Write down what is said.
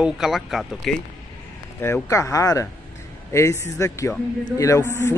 O Calacatta, ok? O Carrara é esses daqui, ó. Ele é o